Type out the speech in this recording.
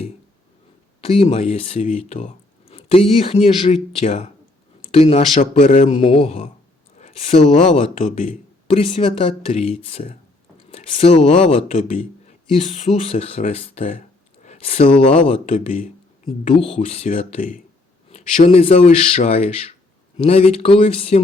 Ти моє світло, ти їхнє життя, ти наша перемога. Слава тобі, Пресвята Трійце, слава тобі, Ісусе Христе, слава тобі, Духу Святий, що не залишаєш, навіть коли всі.